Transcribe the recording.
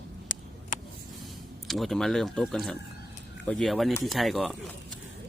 ก็จะมาเริ่มตกกันครับ ก็เหยื่อวันนี้ที่ใช้ก็